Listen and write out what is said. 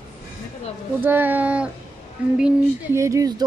Bu da 1700.